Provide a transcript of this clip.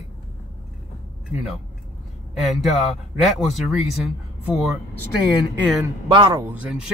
You know. And that was the reason for staying in bottles and